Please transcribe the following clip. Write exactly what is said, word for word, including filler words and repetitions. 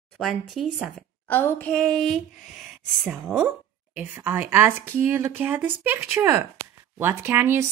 twenty-seven. Okay, so if I ask you, look at this picture, what can you